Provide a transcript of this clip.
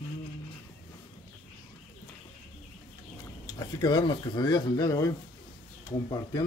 Así quedaron las quesadillas el día de hoy, compartiendo.